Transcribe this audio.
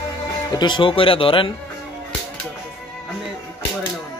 একটু শো করে ধরেন। আপনি করে নেন।